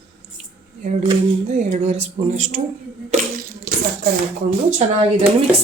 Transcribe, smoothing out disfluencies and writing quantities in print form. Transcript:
2ರಿಂದ 2.5 ಸ್ಪೂನಷ್ಟು ಸಕ್ಕರೆ ಹಾಕ್ಕೊಂಡು ಚೆನ್ನಾಗಿ ಇದನ್ನು ಮಿಕ್ಸ್.